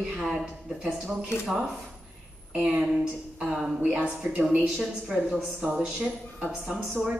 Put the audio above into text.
We had the festival kickoff, and we asked for donations for a little scholarship of some sort.